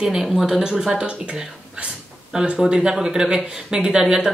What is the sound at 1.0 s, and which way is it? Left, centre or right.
Speech, right.